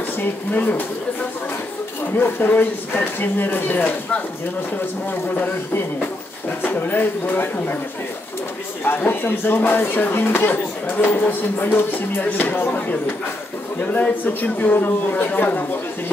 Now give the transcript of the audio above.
Алексей Хмелюк. У него второй спортивный разряд, 98-го года рождения. Представляет город Умань. Боксом занимается один год, провел 8 боев, в 7 одержал победу. Является чемпионом города Умань.